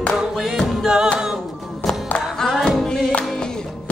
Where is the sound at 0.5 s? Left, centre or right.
Centre.